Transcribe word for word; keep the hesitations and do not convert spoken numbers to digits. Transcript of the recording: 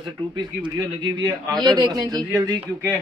To piece की video लगी हुई है। ये देख लें जी। जल्दी जल्दी, क्योंकि।